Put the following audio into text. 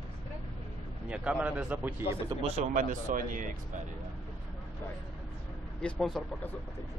Ні, камера не запотіє, бо тому що в мене Sony Xperia. Так. І спонсор показу.